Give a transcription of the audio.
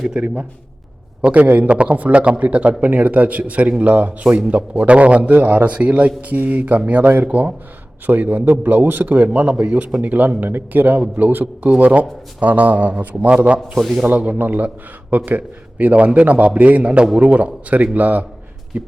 தெரியுமா? ஓகேங்க, இந்த பக்கம் ஃபுல்லாக கம்ப்ளீட்டாக கட் பண்ணி எடுத்தாச்சு, சரிங்களா? ஸோ இந்த புடவை வந்து அரை சீலைக்கு கம்மியாக தான் இருக்கும். ஸோ இது வந்து ப்ளவுஸுக்கு வேணுமா நம்ம யூஸ் பண்ணிக்கலாம்னு நினைக்கிறேன். ப்ளவுஸுக்கு வரும், ஆனால் சுமார் தான், சொல்லிக்கிற அளவுக்கு ஒன்றும் இல்லை. ஓகே, இதை வந்து நம்ம அப்படியே இந்தாண்ட உருவுறோம், சரிங்களா?